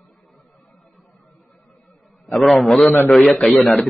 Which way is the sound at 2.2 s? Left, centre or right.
Centre.